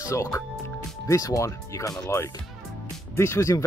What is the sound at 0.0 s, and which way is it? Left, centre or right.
Speech, left.